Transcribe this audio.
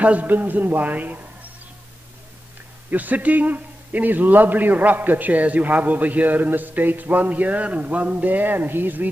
Husbands and wives. You're sitting in these lovely rocker chairs you have over here in the States, one here and one there, and he's reading.